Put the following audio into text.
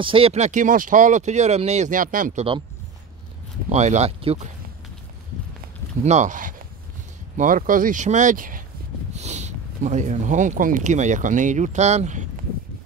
Szép neki most hallott, hogy öröm nézni, hát nem tudom. Majd látjuk. Na, Markaz is megy. Majd jön Hongkong, kimegyek a 4 után.